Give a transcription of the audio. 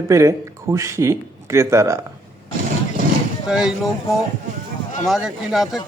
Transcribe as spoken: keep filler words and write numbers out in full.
পেরে খুশি ক্রেতারা। তো এই নৌকো আমাকে কিনাতে।